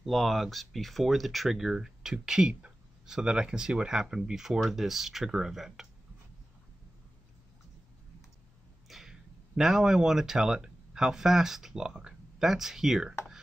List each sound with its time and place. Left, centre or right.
0.0 s speech: centre
8.8 s a sound: centre
9.6 s speech: centre